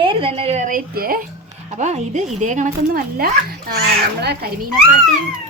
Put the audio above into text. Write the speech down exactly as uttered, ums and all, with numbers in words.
പേര് തന്നെ ഒരു വെറൈറ്റി. അപ്പോൾ ഇത് ഇതേ കണക്കൊന്നുമല്ല, ആ, നമ്മളെ കരിമീനെക്കാട്ടിയും.